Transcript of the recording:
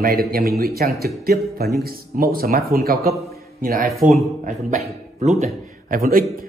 Này được nhà mình ngụy trang trực tiếp vào những mẫu smartphone cao cấp như là iPhone, iPhone 7 Plus này, iPhone X.